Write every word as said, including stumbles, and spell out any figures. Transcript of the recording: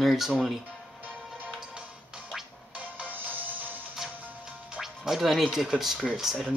Nerds only. Why do I need to equip spirits? I don't.